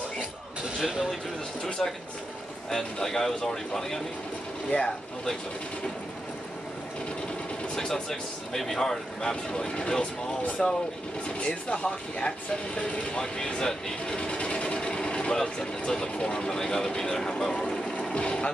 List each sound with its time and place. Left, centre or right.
0.8 s speech: centre
1.8 s speech: centre
7.7 s speech: centre
11.3 s speech: left; by 17.6 s centre
17.6 s vehicle: centre
18.1 s speech: left